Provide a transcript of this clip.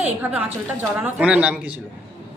এইভাবে আঁচলটা জড়ানো থাকে। ওনার নাম কি ছিল?